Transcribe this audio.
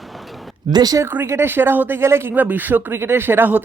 দেশের ক্রিকেটে সেরা হতে গেলে কিংবা বিশ্ব ক্রিকেটে সেরা হতে